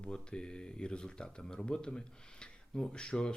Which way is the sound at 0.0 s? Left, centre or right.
Centre.